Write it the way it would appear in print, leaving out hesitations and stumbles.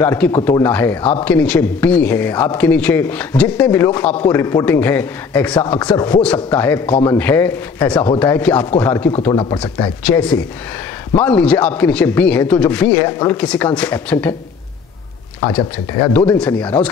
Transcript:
Hierarchy को तोड़ना है, आपके नीचे बी है, आपके नीचे जितने भी लोग आपको रिपोर्टिंग है, ऐसा अक्सर हो सकता है, कॉमन है, ऐसा होता है कि आपको हायरार्की को तोड़ना पड़ सकता है। जैसे मान लीजिए आपके नीचे बी है, तो जो बी है अगर किसी कारण से एब्सेंट है, आज एब्सेंट है या 2 दिन से नहीं आ रहा, उसके